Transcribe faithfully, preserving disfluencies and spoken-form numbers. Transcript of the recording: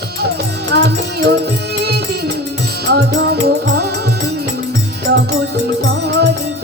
আমি অতি দীন অধম অধীন তব শ্রীপদে।